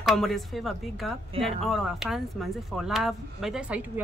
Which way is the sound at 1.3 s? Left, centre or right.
Centre.